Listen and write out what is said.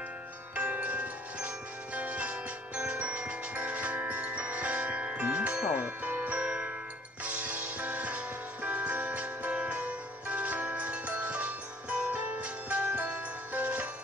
Power.